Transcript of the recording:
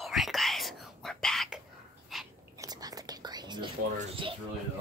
Alright guys, we're back and it's about to get crazy. I'm just wondering if it's really.